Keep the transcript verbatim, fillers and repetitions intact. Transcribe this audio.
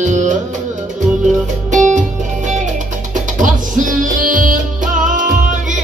Varsın.